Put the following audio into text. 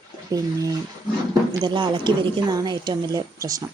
പിന്നെ ഇതെല്ലാം അലക്കി വിരിക്കുന്നതാണ് ഏറ്റവും വലിയ പ്രശ്നം.